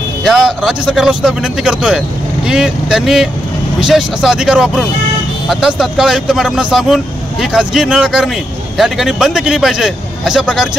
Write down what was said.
या राज्य सरकारला सुद्धा विनंती करतोय की त्यांनी विशेष असा अधिकार वापरून आताच तात्काळ आयुक्त मॅडमना सांगून ही खाजगी नळ आकारणी या ठिकाणी बंद केली पाहिजे अशा प्रकारची.